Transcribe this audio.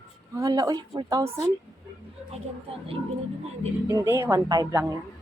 Hala, uy, 4,000. Ay, ganito ata yung binili na. Hindi. Hindi, 1,500 lang yun.